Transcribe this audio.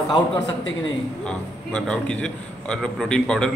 Workout कर सकते कि नहीं? हाँ, वर्कआउट कीजिए और प्रोटीन पाउडर।